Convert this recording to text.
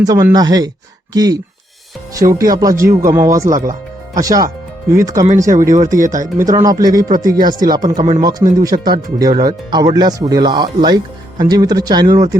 म्हणणं आहे की शेवटी आपला जीव गमवावाच लागला. अशा विविध कमेंट्स या व्हिडिओवरती येत आहेत. मित्रांनो, आपले काही प्रतिक्रिया असतील, आपण कमेंट बॉक्समध्ये देऊ शकता. व्हिडिओला आवडल्यास व्हिडिओला लाईक आणि जे मित्र चॅनलवरती.